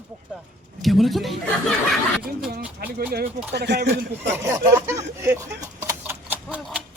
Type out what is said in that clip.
क्या बोला तूने? खाली কইলে হবে পোক্তাটা খাই বুঝুন পোক্তা।